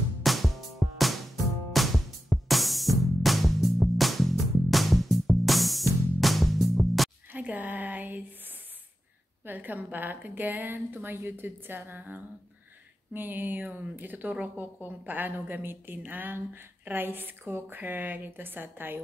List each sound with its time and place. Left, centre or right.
0.2 s music: centre
7.3 s a sound: right
9.5 s a woman's voice: right